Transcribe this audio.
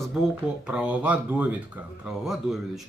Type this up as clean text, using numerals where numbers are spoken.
Збоку правова довідка. Правова довідочка.